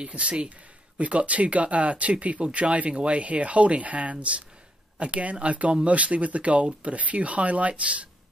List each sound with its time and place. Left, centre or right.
0.0 s speech: right